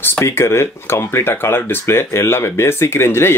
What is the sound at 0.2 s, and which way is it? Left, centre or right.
Speech, left.